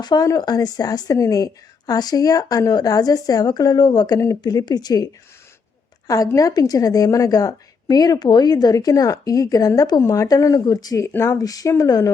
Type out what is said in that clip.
షాఫాను అనే శాస్త్రిని, ఆశయ్య అను రాజసేవకులలో ఒకనిని పిలిపించి ఆజ్ఞాపించినదేమనగా, మీరు పోయి దొరికిన ఈ గ్రంథపు మాటలను గూర్చి నా విషయములోను.